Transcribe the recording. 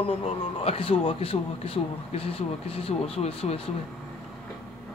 No, no, no, no. Aquí subo, aquí subo, aquí subo, aquí sí subo, aquí sí subo, sube, sube, sube.